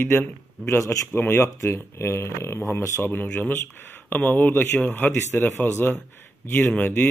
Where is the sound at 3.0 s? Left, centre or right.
Left.